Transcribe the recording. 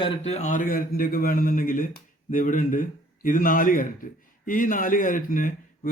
Carrot 6 ക്യാരറ്റിന്റെ ഒക്കെ വേണമെന്നുണ്ടെങ്കിൽ ഇത് ഇവിടെ ഉണ്ട്. ഇത് 4 ക്യാരറ്റ്. ഈ 4 ക്യാരറ്റിന്